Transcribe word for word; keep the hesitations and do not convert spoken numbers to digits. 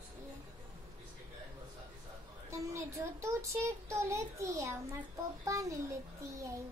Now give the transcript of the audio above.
તમને જોતું છે તો લેતી આવ, મારા પપ્પાને લેતી આવ્યો.